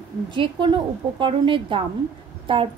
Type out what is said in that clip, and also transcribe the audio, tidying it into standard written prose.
যে কোনো উপকরণের দাম তার।